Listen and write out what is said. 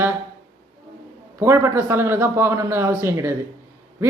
புகழ்பெற்ற ஸ்தலங்களுக்கு தான் போகணும்னு அவசியம் கிடையாது.